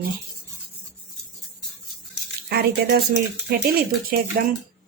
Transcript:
આ રીતે 10 minute fatty લીધું છે એકદમ.